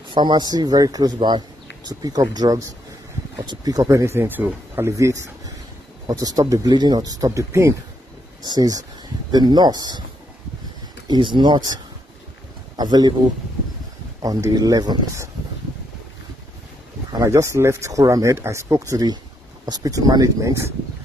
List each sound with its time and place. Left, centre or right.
0.1 s speech: right
4.0 s a man's voice: right
4.9 s speech: right
6.0 s speech: right
8.4 s speech: right
11.1 s speech: right
14.2 s speech: right
17.1 s speech: right